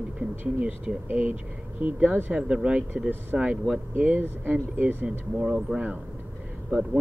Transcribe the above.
Continues to age, he does have the right to decide what is and isn't moral ground. But